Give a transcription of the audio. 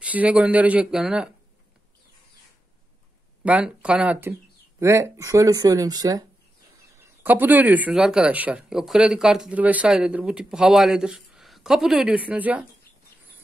Size göndereceklerine ben kanaatim. Ve şöyle söyleyeyim size. Kapıda ödüyorsunuz arkadaşlar. Yok kredi kartıdır vesairedir. Bu tip havaledir. Kapıda ödüyorsunuz ya.